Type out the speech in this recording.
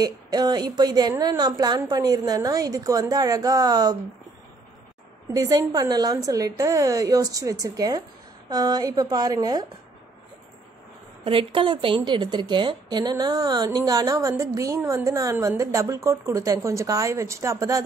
இப்போ இது என்ன நான் பிளான் பண்ணியிருந்தேன்னா, இதுக்கு வந்து அழகாக டிசைன் பண்ணலாம்னு சொல்லிட்டு யோசித்து வச்சுருக்கேன். இப்போ பாருங்கள், red colour paint எடுத்திருக்கேன். என்னென்னா நீங்கள் ஆனால் வந்து க்ரீன் வந்து நான் வந்து டபுள் கோட் கொடுத்தேன், கொஞ்சம் காய வச்சுட்டு. அப்போ தான் அது.